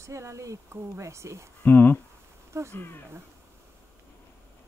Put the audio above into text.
Siellä liikkuu vesi. Tosi hieno.